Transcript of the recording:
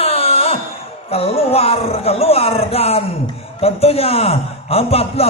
Keluar dan tentunya 14.